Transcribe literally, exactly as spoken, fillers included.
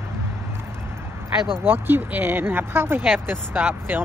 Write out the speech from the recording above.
I will walk you in. I probably have to stop filming.